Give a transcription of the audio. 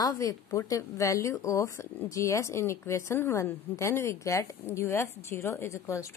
Now we put value of GS in equation 1. Then we get UF0 is equals to